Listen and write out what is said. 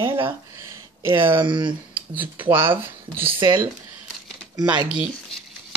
Là. Et du poivre, du sel, Maggi.